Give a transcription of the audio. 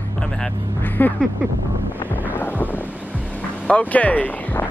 I'm happy. Okay.